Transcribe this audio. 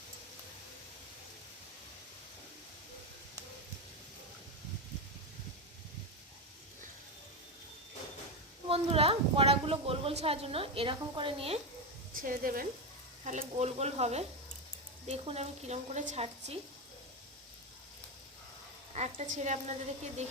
বন্ধুরা, বড়াগুলো গোল গোল ছাড়ার জন্য এরকম করে নিয়ে ছেড়ে দেবেন, তাহলে গোল গোল হবে। দেখুন আমি কীরকম করে ছাড়ছি। একটা ছেড়ে আপনাদেরকে।